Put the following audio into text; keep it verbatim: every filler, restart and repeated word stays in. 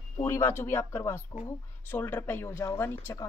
पूरी बाजू भी आप करवा सको हो, शोल्डर पे ही हो जाओगा नीचे का।